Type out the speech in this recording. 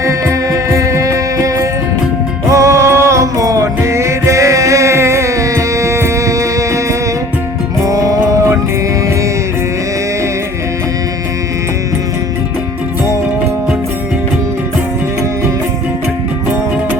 ও মনি রে, মনি রে, মনি রে।